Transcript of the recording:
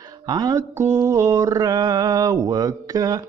Aku ora wegah.